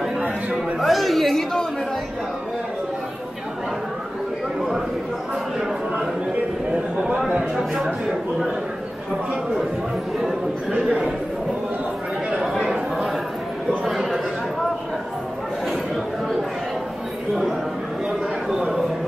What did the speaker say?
अरे यही तो मेरा ही था।